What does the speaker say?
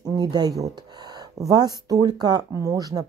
не дает. Вас только можно